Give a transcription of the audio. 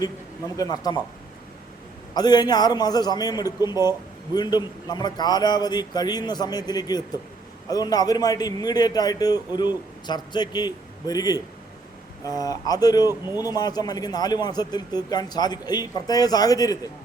നമുക്ക് നഷ്ടമാകും. അത് കഴിഞ്ഞ് 6 മാസം സമയമെടുക്കുമ്പോൾ വീണ്ടും നമ്മുടെ കാലാവധി കഴിയുന്ന സമയത്തിലേക്ക് എത്തും. അതുകൊണ്ട് അവരുമായിട്ട് ഇമ്മീഡിയറ്റായിട്ട് ഒരു ചർച്ചയ്ക്ക് വരികയും അതൊരു 3 മാസം അല്ലെങ്കിൽ 4 മാസത്തിൽ തീർക്കാൻ സാധിക്കും ഈ പ്രത്യേക സാഹചര്യത്തിൽ.